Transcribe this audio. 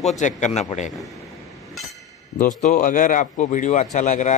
को चेक करना पड़ेगा। दोस्तों अगर आपको वीडियो अच्छा लग रहा